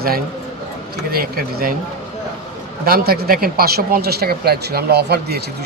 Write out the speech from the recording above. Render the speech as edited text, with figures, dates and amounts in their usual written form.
Design, ঠিক আছে, একটা ডিজাইন দাম থাকছে দেখেন 550 টাকা প্রাইস ছিল, আমরা অফার দিয়েছি।